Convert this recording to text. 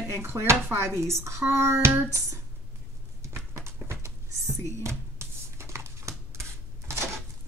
And clarify these cards. Let's see.